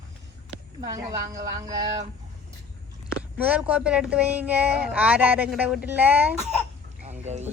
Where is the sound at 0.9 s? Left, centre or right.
Centre.